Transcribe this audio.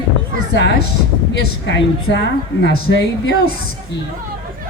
Zaś mieszkańca naszej wioski.